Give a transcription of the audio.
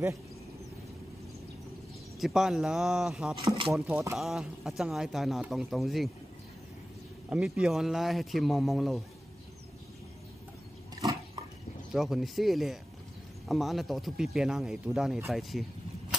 Ve. Chipan la hap pon tho ta, achang ai ta na tong tong jing. Amipi hon la hethem mong mong lou. Chu khun niseh le ama natoh thupi pen a ngaitu dan ahitai chi.